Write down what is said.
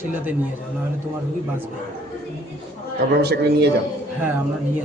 শিলাতে নিয়ে যাও, নাহলে তোমার রুগী বাঁচবে না। তারপর আমরা সেখানে নিয়ে যান। হ্যাঁ, আমরা নিয়ে।